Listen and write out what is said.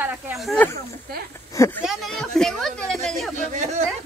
Para que mujer con usted. Ya me dijo, pregúntele, me dijo, pero usted.